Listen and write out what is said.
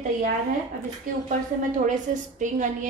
तैयार है। अब इसके ऊपर से मैं थोड़े से स्प्रिंग अनियन।